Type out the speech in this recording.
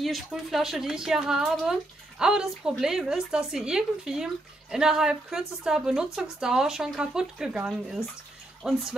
Die Sprühflasche, die ich hier habe. Aber das Problem ist, dass sie irgendwie innerhalb kürzester Benutzungsdauer schon kaputt gegangen ist. Und zwar